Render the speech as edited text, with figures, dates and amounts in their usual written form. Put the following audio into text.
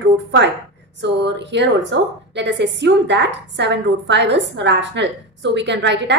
Root 5. So here also let us assume that 7 root 5 is rational. So we can write it